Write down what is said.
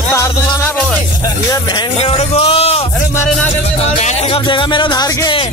उतार दूंगा मैं वो। ये बहन के ओर को। अरे मारे ना करके पैसे कब देगा मेरा उधार के?